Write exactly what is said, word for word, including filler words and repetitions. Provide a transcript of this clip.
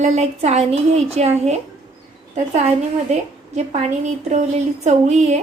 आपल्याला एक चाळणी घ्यायची आहे. त्या चाळणीमध्ये जे पाणी नितरवलेली चवळी आहे.